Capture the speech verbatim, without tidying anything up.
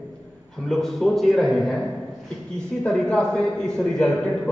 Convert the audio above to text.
हम लोग सोच ये रहे हैं कि किसी तरीका से इस रिजल्टेंट को।